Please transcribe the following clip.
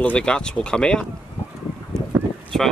All of the guts will come out. Throw